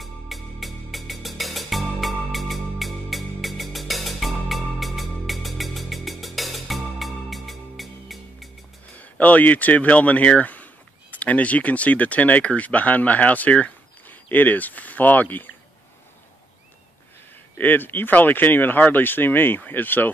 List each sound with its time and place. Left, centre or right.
0.0 s music: centre
8.9 s speech: left
17.6 s speech: left